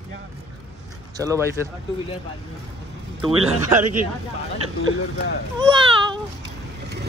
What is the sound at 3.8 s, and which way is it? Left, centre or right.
Speech, right.